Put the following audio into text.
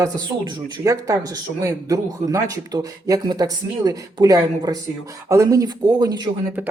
Засуджують, що як так же, що ми друг, начебто, як ми так сміли, пуляємо в Росію. Але ми ні в кого нічого не питаємо.